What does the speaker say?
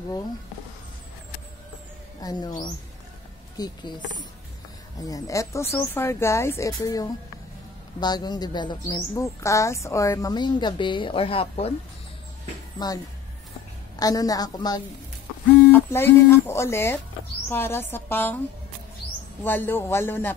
Ano, kikis. Ayan. Eto so far guys, ito yung bagong development. Bukas or mamayang gabi or hapon, mag apply din ako ulit para sa pang walo na.